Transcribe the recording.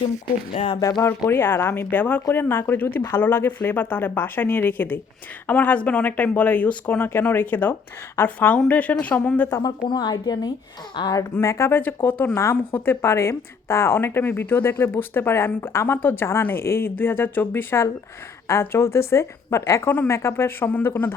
খুব ব্যবহার করি। আর আমি ব্যবহার করি আর না করি, যদি ভালো লাগে ফ্লেভার তাহলে বাসায় নিয়ে রেখে দিই। আমার হাজব্যান্ড অনেক টাইম বলে ইউজ করো না কেন, রেখে দাও। আর ফাউন্ডেশন সম্বন্ধে তো আমার কোনো আইডিয়া নেই। আর মেকআপের যে কত নাম হতে পারে তা অনেকটা আমি ভিডিও দেখলে বুঝতে পারি। আমার তো জানা নেই, এই 2024 সাল চলতেছে, বাট এখনও মেকআপের সম্বন্ধে কোনো।